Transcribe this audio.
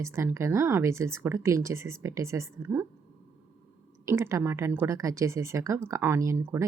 చేస్తాను కదా, ఆ వెజిల్స్ కూడా క్లీన్ చేసేసి పెట్టేసేస్తాను. ఇంకా టమాటాని కూడా కట్ చేసేసాక ఒక ఆనియన్ కూడా.